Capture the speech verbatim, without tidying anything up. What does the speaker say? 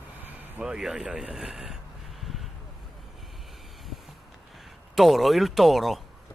Ai, ai, ai. Toro, il toro.